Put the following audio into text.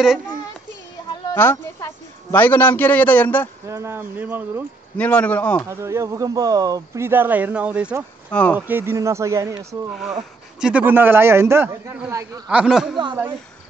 रे? भाइको नाम के रे? यता हेर्नु त। मेरो नाम निर्मल गुरुङ। निर्मल गुरुङ। हजुर, यो भूकम्प पीडितहरूलाई हेर्न आउँदैछ। अब केही दिनु नसके नि यसो अब चित्त बुझ्नको लागि होइन त, आफ्नो।